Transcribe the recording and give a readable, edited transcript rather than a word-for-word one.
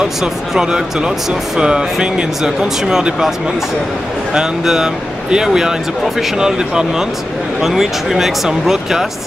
Lots of product, lots of things in the consumer department, and here we are in the professional department on which we make some broadcasts.